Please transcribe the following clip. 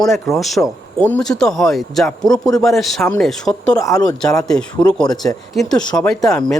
এক রহস্য উন্মোচিত হয় যা পুরো পরিবারের সামনে সত্যর আলো জ্বালাতে শুরু করেছে, কিন্তু সবাই তা মেনে।